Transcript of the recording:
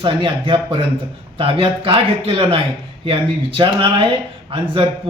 पोलिसांनी अद्यापपर्यंत ताब्यात का घेतलेलं नाही हे आम्ही विचारणार आहे. आणि जर